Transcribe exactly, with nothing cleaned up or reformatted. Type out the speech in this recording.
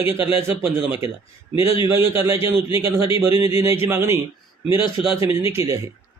कार्यालयाचा पंचनामा केला. मिरज विभागीय कार्यालयाच्या नूतनीकरणासाठी भरीव निधी देण्याची मागणी मिरज सुधार समितीने केली आहे.